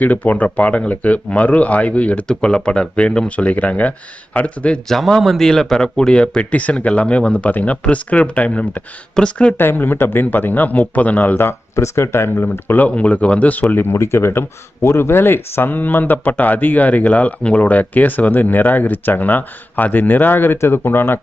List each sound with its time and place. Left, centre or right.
0.0 s a man's voice: left
4.9 s a man's voice: centre
9.6 s speech: left
13.9 s speech: left